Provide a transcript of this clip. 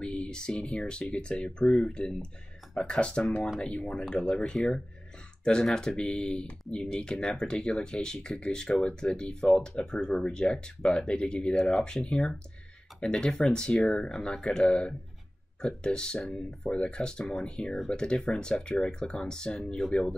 Be seen here, so you could say approved and a custom one that you want to deliver here. Doesn't have to be unique in that particular case. You could just go with the default approve or reject, but they did give you that option here. And the difference here, I'm not gonna put this in for the custom one here, but the difference after I click on send, you'll be able to